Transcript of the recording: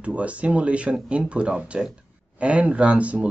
To a simulation input object and run.